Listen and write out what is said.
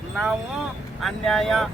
ನಾವು ಅನ್ಯಾಯ.